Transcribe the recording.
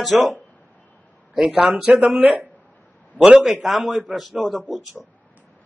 છો? કઈ કામ છે તમને? બોલો, કઈ કામ હોય, પ્રશ્ન હોય તો પૂછો.